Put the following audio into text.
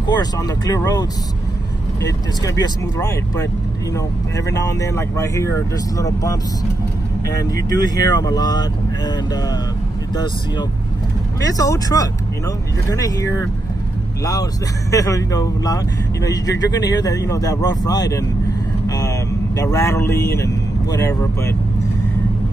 Course, on the clear roads, it's gonna be a smooth ride. But you know, every now and then, like right here, there's little bumps, and you do hear them a lot. And it does, you know, I mean, it's an old truck, you know, you're gonna hear loud, you know, loud, you know, you're gonna hear that, you know, that rough ride and that rattling and whatever. But